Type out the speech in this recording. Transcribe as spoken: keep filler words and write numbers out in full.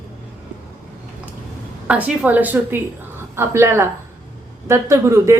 अशी फलश्रुती आपल्याला दत्तगुरु दे.